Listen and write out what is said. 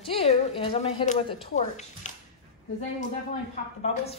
Do is I'm going to hit it with a torch because they will definitely pop the bubbles.